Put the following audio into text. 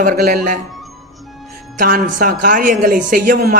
அல்ல. தான் காரியங்களை செய்யவும்.